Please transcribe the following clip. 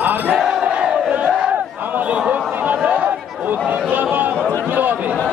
আর আমাদের গোষ্ঠী নাটক ও শুরু হবে।